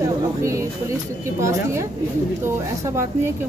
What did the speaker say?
अभी पुलिस के पास ही है, तो ऐसा बात नहीं है कि।